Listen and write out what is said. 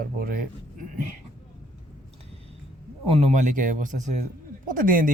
তারপরে অন্য মালিক এই অবস্থা, প্রতিদিন।